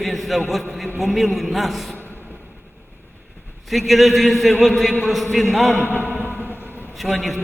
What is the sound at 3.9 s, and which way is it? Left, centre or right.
A man's voice, centre.